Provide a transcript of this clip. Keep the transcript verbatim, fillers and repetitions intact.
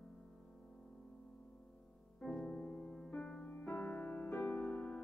(no speech)